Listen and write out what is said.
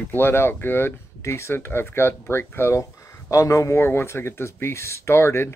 Bled out good, decent. I've got brake pedal. I'll know more once I get this beast started.